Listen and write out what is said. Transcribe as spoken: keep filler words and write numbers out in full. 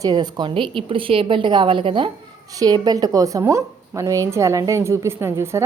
చేసేసుకోండి. ఇప్పుడు shape belt కావాలి కదా, షేప్ బెల్ట్ కోసము మనం ఏం చేయాలంటే నేను చూపిస్తున్నాను చూసారా.